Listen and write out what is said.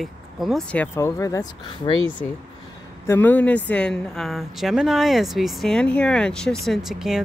Almost half over. That's crazy. The moon is in Gemini as we stand here and shifts into Cancer.